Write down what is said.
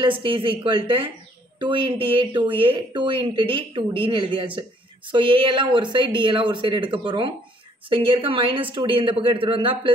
Plus d is equal to 2 into a 2a, 2 into d 2dன்னு எழுதியாச்சு. So ஏ எல்லாம் ஒரு side, D எல்லாம் ஒரு சைடு எடுக்க போகிறோம். ஸோ இங்கே இருக்க மைனஸ் 2d இந்த பக்கம் எடுத்துகிட்டு வந்தால் ப்ளஸ்.